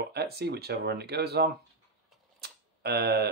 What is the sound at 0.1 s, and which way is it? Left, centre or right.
Speech, right.